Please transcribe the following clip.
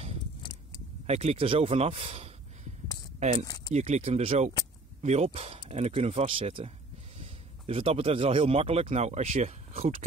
Hij klikt er zo vanaf. En je klikt hem er zo weer op en dan kun je hem vastzetten. Dus wat dat betreft is het al heel makkelijk. Nou, als je goed